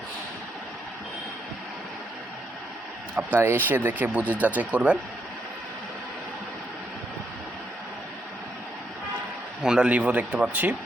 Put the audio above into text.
আপনারা এসে দেখে বুঝে যাচাই করবেন। হোন্ডা লিভো দেখতে পাচ্ছি।